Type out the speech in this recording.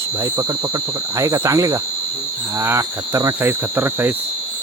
भाई, पकड पकड पकड. आहे का चांगले का? हा, खतरनाक साईज, खतरनाक साईज.